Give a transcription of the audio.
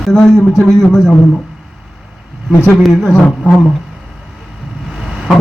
ஏதாவது மிச்சம் மீதி வந்தால் சாப்பிடணும். மிச்சம் மீதி இருந்தா சாப்பிடணும். ஆமாம்.